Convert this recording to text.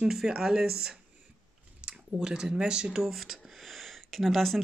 Für alles oder den Wäscheduft. Genau, da sind